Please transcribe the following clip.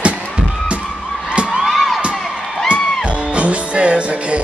Who says I can't?